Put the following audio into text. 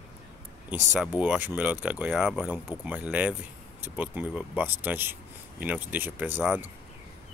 Em sabor eu acho melhor do que a goiaba, é um pouco mais leve. Você pode comer bastante e não te deixa pesado.